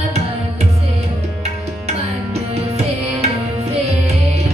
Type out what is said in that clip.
بل سیو من پھر۔